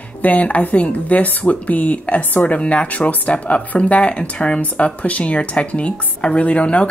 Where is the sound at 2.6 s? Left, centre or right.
Left.